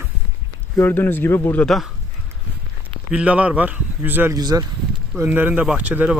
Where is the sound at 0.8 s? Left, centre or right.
Left.